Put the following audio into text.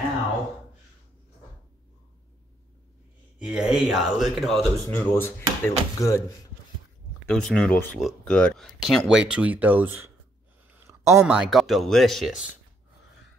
Now, yeah, look at all those noodles. They look good. Those noodles look good. Can't wait to eat those. Oh my god, delicious.